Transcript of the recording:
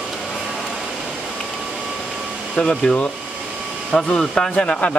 这个比如它是单向的200。